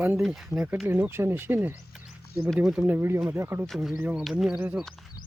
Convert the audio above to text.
બાંધી અને કેટલી નુકસાની છે ને એ બધી હું તમને વિડીયોમાં દેખાડું, તમે વિડીયોમાં બન્યા રહેજો.